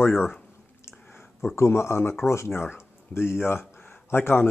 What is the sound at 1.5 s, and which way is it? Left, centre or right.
Speech, left.